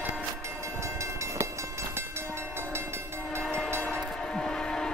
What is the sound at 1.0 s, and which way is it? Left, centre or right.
Train, right.